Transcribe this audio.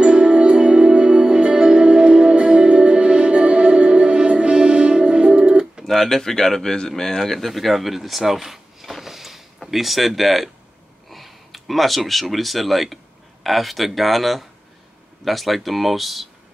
Now, I definitely got to visit, man. I definitely got to visit the South. They said that, I'm not super sure, but they said like after Ghana, that's like the most